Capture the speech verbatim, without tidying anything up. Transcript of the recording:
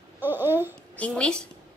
Mm-mm. English?